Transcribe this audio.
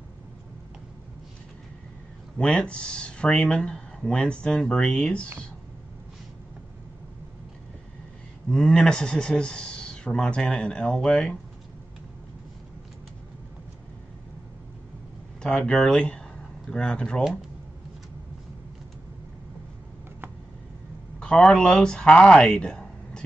Wentz, Freeman, Winston, Breeze. Nemesis for Montana and Elway. Todd Gurley, the ground control. Carlos Hyde,